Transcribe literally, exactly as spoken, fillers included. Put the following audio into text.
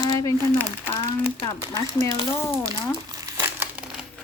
เป็นขนมปังกับมัชเมลโล่เนาะ